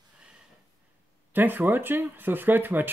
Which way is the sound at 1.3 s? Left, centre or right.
Right.